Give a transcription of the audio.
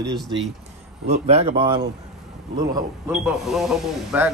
It is the little Vagabond, little hobo.